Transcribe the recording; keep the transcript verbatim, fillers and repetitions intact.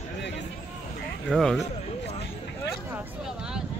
Ja.